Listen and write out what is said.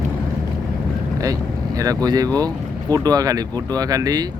এই এটা কই যাইব? পটুয়াখালী, পটুয়াখালী।